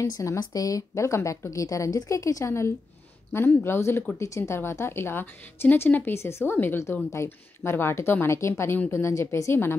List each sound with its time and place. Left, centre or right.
0.0 s a woman's voice: left
0.4 s a woman's voice: left